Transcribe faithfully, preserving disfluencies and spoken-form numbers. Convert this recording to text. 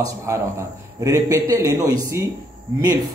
Subhanahu wa ta'ala. Répétez les noms ici mille fois.